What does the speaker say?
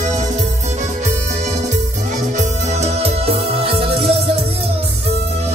Échale, tío, échale, tío.